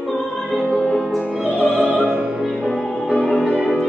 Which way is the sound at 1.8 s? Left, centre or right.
Right.